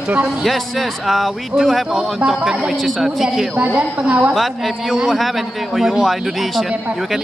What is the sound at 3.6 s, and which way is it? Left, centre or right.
Speech, right.